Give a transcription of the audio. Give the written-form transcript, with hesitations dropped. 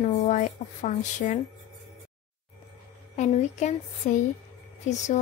Y a function, and we can say visual.